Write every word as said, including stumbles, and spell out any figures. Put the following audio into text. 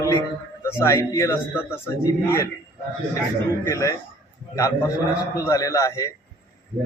League जसं I P L असतं तसं G P L हे सुरू केलं आहे. कालपासून हे सुरू झालेलं आहे.